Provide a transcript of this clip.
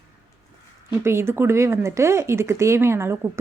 இப்போ இது கூடவே வந்துட்டு இதுக்கு தேவையான அளவுக்கு உப்பு.